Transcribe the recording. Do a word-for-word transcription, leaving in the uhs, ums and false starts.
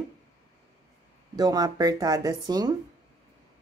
Dou uma apertada assim.